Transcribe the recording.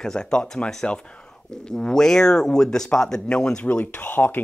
Because I thought to myself, where would the spot that no one's really talking